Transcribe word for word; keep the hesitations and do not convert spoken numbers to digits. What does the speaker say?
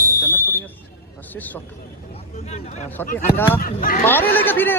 জান্নাত স্পোর্টিং এর শেষ শট, শটটি আন্ডা বারে লেগে ফিরে।